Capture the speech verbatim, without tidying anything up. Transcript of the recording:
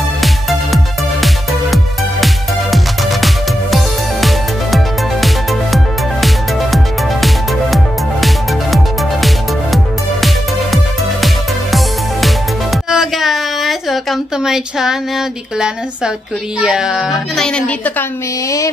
Hello guys! Welcome to my channel, Bicolana sa South Korea. Ay, nandito kami.